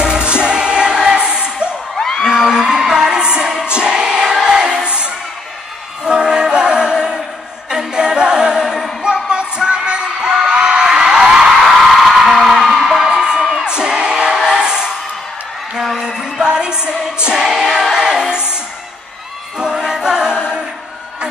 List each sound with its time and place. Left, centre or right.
0.0 s music: right
2.0 s whoop: centre
2.2 s whoop: centre
2.8 s music: centre
7.7 s singing: centre
9.0 s a sound: right
11.6 s a sound: centre
12.4 s music: centre
13.4 s music: centre
13.7 s music: right
16.0 s music: centre
19.6 s music: centre